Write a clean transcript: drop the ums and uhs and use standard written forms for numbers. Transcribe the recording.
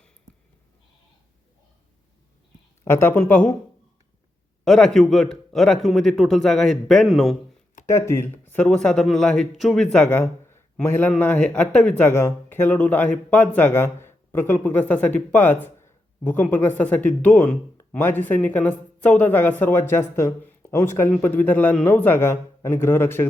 आता आपण पाहू अराखीव गट. अराखीवमध्ये टोटल जागा आहेत 92. त्यातील सर्वसाधारणला आहे 24 जागा, महिलांना आहे 28 जागा, खेळाडूला आहे 5 जागा, प्रकल्पग्रस्तासाठी 5, भूकंपग्रस्तासाठी 2, माजी सैनिकांना 14 जागा सर्वात जास्त, अंशकालीन पदवीधरला 9 जागा आणि गृहरक्षक.